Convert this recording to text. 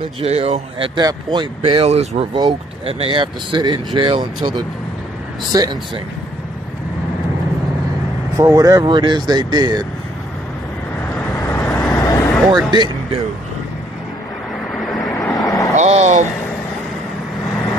To jail. At that point, bail is revoked and they have to sit in jail until the sentencing for whatever it is they did or didn't do.